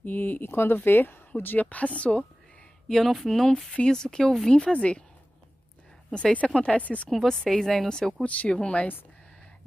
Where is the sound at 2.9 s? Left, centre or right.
Centre.